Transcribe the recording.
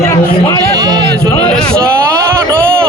সুনীলের shot, ও।